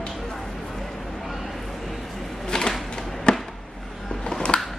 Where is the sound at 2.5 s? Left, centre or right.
Left.